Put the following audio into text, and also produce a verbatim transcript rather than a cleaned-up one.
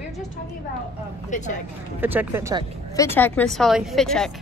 We were just talking about um, fit check. Fit check, fit check. Fit check, Miss Holly. Fit check.